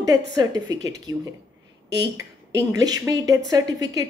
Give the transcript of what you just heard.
Death certificate क्यों है? एक इंग्लिश में डेथ सर्टिफिकेट।